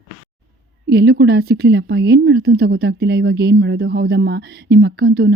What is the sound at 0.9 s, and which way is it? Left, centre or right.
A woman's voice, right.